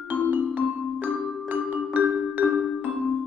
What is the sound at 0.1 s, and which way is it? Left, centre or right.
Music, right.